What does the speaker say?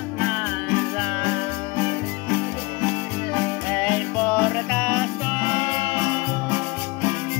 Nada. Me importas tú.